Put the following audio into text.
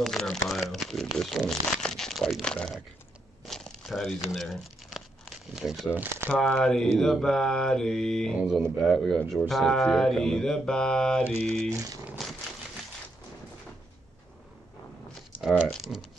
In our bio. Dude, this one is fighting back. Patty's in there. You think so? Patty the body. One's on the back. We got George St. Pierre coming. Patty the body. All right.